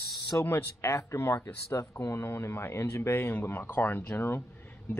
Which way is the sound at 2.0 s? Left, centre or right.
Left.